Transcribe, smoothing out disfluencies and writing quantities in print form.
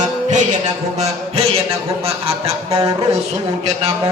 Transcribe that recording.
เฮยนะคุมา เฮยนะคุมา อะตะโม รุสูจะนะโ